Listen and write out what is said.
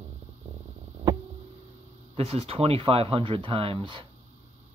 This is 2,500 times.